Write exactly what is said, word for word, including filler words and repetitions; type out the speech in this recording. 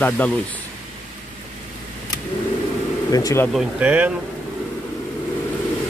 Da luz. Ventilador interno.